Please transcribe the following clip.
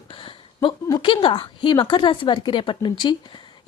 ముఖ్యంగా ఈ మకర రాశి వారికి రేపటి నుంచి